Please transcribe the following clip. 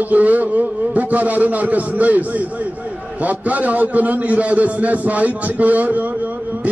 Olduğu bu kararın arkasındayız. Hakkari halkının iradesine sahip çıkıyor.